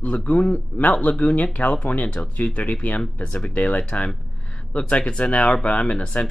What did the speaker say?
Mount Laguna, California until 2:30 p.m. Pacific Daylight Time. Looks like it's an hour, but I'm in a central.